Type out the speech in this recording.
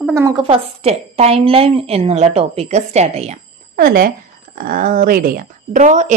അപ്പം നമുക്ക് first time line എന്നുള്ള ടോപ്പിക്ക് സ്റ്റാർട്ട് ചെയ്യാം. അതിൽ റീഡ് ചെയ്യാം. ഡ്രോ.